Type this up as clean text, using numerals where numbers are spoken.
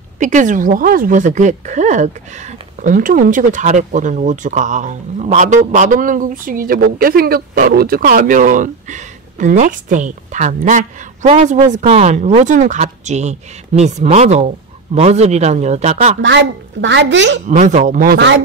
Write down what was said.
Because Rose was a good cook. 엄청 음식을 잘했거든, 로즈가. 맛없는 음식 이제 먹게 생겼다, 로즈 가면. The next day, 다음날, Rose was gone. 로즈는 갔지. Miss Muzzle, 머즐이라는 여자가 마들? Muzzle, Muzzle.